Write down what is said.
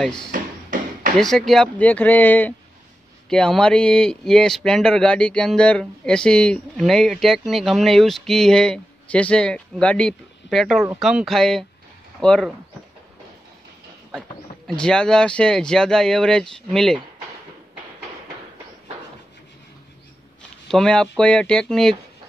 जैसे कि आप देख रहे हैं कि हमारी ये स्प्लेंडर गाड़ी के अंदर ऐसी नई टेक्निक हमने यूज़ की है, जैसे गाड़ी पेट्रोल कम खाए और ज़्यादा से ज़्यादा एवरेज मिले। तो मैं आपको ये टेक्निक।